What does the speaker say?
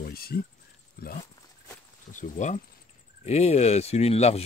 Ici, là, ça se voit. Et sur une largeur.